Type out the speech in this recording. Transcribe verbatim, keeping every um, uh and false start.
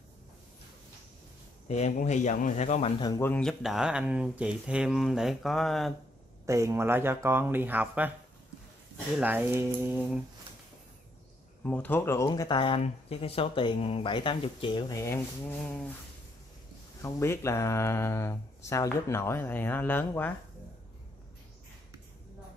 Thì em cũng hy vọng là sẽ có mạnh thường quân giúp đỡ anh chị thêm để có tiền mà lo cho con đi học á, với lại mua thuốc rồi uống cái tay anh, chứ cái số tiền bảy tám chục triệu thì em cũng không biết là sao giúp nổi, tại nó lớn quá.